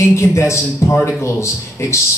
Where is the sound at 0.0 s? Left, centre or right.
Left.